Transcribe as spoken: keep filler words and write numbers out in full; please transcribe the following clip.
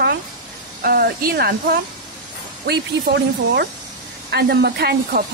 Pump, uh, inline pump, V P forty-four, and mechanical pump.